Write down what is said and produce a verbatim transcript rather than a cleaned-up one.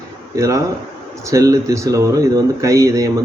இதெல்லாம் செல்லு திசுல வரும். இது வந்து கை இதயம் வந்து.